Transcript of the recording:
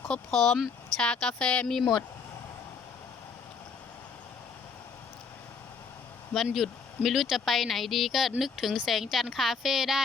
ครบพร้อม ชากาแฟมีหมด วันหยุดไม่รู้จะไปไหนดีก็นึกถึงแสงจันทร์คาเฟ่ได้